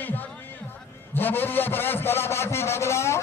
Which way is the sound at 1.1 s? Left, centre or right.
Left.